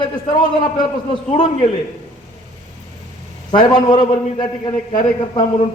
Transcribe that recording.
ते सर्वजण आपल्यापासून सोडून गेले. साहेबांबरोबर मी त्या ठिकाणी एक कार्यकर्ता म्हणून.